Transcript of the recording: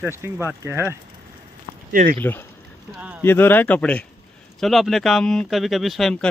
Interesting बात क्या है, ये देख लो, ये धो रहा है कपड़े। चलो अपने काम कभी कभी स्वयं कर।